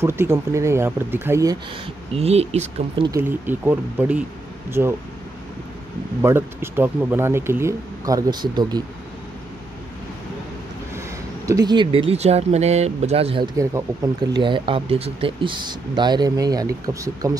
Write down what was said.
फुर्ती कंपनी ने यहाँ पर दिखाई है। ये इस कंपनी के लिए एक और बड़ी जो बढ़त स्टॉक में बनाने के लिए कारगर सिद्ध होगी। तो देखिए डेली चार्ट मैंने बजाज हेल्थ केयर का ओपन कर लिया है। आप देख सकते हैं इस दायरे में यानी कम से कम।